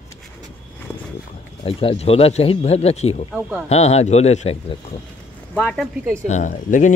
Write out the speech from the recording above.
ऐसा झोला सहित भर रखी हो? और का? हाँ, हाँ, झोले सहित रखो। बाँटब फिर कैसे? हाँ, लेकिन।